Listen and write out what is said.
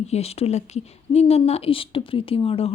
ಎಷ್ಟು ಲಕ್ಕಿ, ನಿನ್ನನ್ನು ಇಷ್ಟು ಪ್ರೀತಿ ಮಾಡೋ.